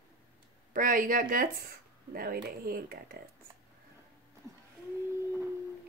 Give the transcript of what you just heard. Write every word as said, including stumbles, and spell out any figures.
Bro, you got guts? No, he didn't. He ain't got guts.